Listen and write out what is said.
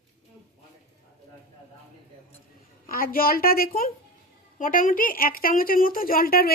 আর জলটা দেখুন মোটামুটি 1 চামচের মতো জলটা।